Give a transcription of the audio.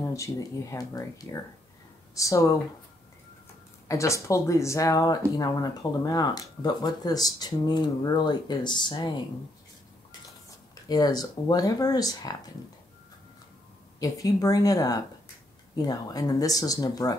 Energy that you have right here. So I just pulled these out, you know, when I pulled them out. But what this to me really is saying is whatever has happened, if you bring it up, you know, and then this is Nibroc.